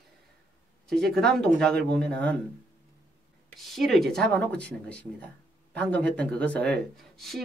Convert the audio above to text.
자, 이제 그 다음 동작을 보면은 C를 이제 잡아놓고 치는 것입니다. 방금 했던 그것을 C.